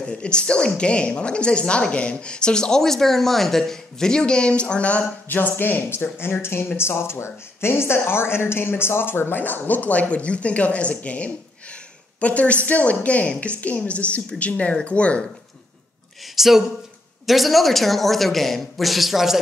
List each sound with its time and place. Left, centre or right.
0.0 s a woman's voice: centre
5.3 s a woman's voice: left
16.3 s a man's voice: centre